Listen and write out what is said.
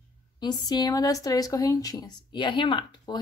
Em cima das 3 correntinhas. E arremato. Vou